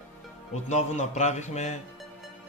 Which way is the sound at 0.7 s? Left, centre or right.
Centre.